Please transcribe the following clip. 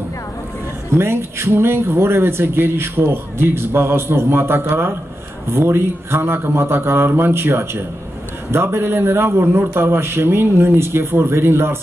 Մենք չունենք որևէ գերիշխող դիրք զբաղեցնող մատակարար, որի քանակը մատակարարման չի աճել։ Դա բերել է նրան, որ նոր տարվա շեմին, նույնիսկ երբ որ Վերին Լարս։